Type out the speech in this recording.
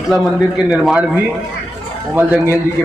शीतला मंदिर के निर्माण भी कोमल जंघेल जी के।